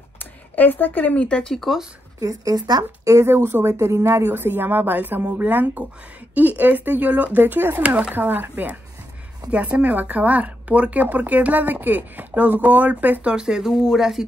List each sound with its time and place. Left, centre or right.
0.2 s speech: left
1.4 s speech: centre
3.3 s speech: right
3.6 s speech: right
4.3 s speech: right
7.8 s speech: right
8.1 s speech: right
9.5 s speech: right
13.3 s speech: centre